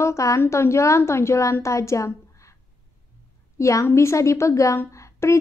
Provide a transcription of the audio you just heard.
Tonjolan-tonjolan tajam yang bisa dipegang.